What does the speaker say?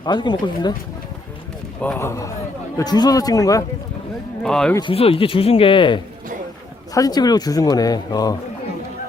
아이스크림 먹고 싶은데? 와, 줄 서서 찍는 거야? 아, 여기 줄 서, 이게 줄 쓴 게 사진 찍으려고 줄 쓴 거네. 어.